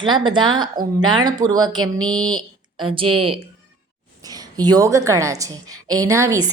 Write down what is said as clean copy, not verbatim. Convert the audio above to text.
આટલા બધા ઊંડાણપૂર્વક એમની જે યોગ કળા છે એના વિશે.